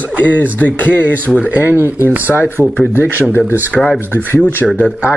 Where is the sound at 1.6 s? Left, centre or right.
Right.